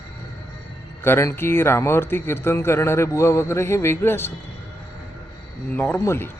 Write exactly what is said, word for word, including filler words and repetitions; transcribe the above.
कारण की रामावरती कीर्तन करणारे बुवा वगैरे हे वेगळे असतात नॉर्मली.